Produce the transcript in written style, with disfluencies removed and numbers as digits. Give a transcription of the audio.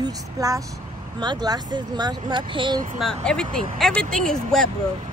Huge splash. My glasses, my pants, my everything. Everything is wet, bro.